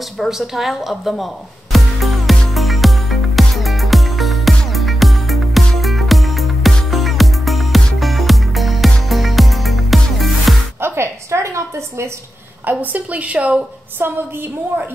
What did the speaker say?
Versatile of them all. Okay, starting off this list, I will simply show some of the more